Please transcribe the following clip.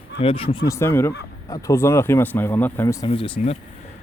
Yere düşmesini istemiyorum. Tozlanarak yemesin hayvanlar. Temiz temiz yesinler.